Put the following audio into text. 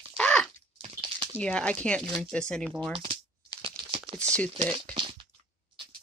Ah! Yeah, I can't drink this anymore. It's too thick.